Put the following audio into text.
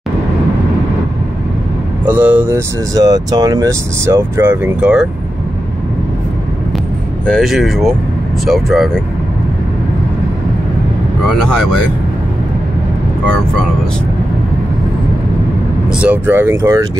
Hello, this is Autonomous, the self-driving car. As usual, self-driving. We're on the highway. Car in front of us. The self-driving car is